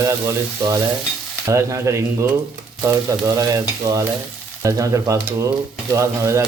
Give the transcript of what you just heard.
గోలించుకోవాలి. అర చెంచాలు ఇంగు, తర్వాత దోరగా వేసుకోవాలి. అర చెంచాలు పసుపు, వాసన.